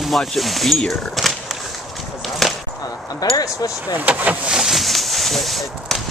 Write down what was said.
Much beer. I'm better at switch spins.